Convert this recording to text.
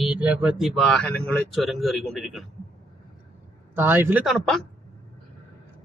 നിരവധി വാഹനങ്ങൾ ചുരം കയറിക്കൊണ്ടിരിക്കണം. തായിഫില് തണുപ്പാ.